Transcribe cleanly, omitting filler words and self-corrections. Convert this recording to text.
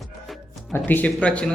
अतिशय प्राचीन.